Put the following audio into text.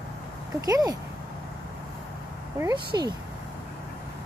Go get it. Where is she?